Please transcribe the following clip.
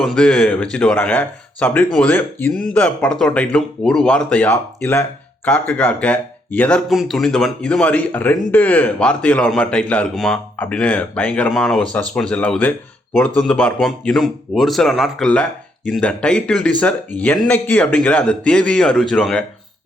வந்து வச்சுட்டு வராங்க. ஸோ அப்படி இருக்கும்போது இந்த படத்தோட டைட்டிலும் ஒரு வார்த்தையா இல்லை காக்க காக்க, எதற்கும் துணிந்தவன், இது மாதிரி ரெண்டு வார்த்தைகள் ஒரு மாதிரி டைட்டிலாக இருக்குமா அப்படின்னு பயங்கரமான ஒரு சஸ்பென்ஸ் எல்லாம் ஆகுது. பொறுத்து வந்து பார்ப்போம். இன்னும் ஒரு சில நாட்களில் இந்த டைட்டில் டீசர் என்னைக்கு அப்படிங்கிற அந்த தேதியையும் அறிவிச்சிருவாங்க.